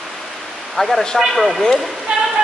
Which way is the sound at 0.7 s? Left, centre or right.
Centre.